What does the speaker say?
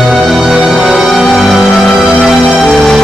(no speech)